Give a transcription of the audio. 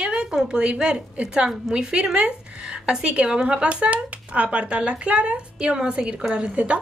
Como podéis ver, están muy firmes, así que vamos a pasar a apartar las claras y vamos a seguir con la receta.